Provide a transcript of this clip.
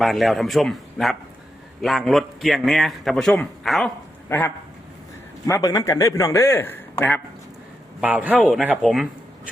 บ้านแล้วท่านผู้ชมนะครับ ล้างรถเกียงเนี่ยท่านผู้ชมเอานะครับ มาเบิ่งน้ำกันเด้อพี่น้องเด้อนะครับ บ่าวเท่านะครับผม